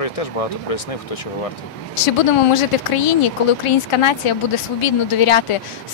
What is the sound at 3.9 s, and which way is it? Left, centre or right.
Speech, left.